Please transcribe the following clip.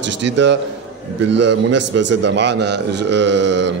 جديدة. بالمناسبة زاد معنا.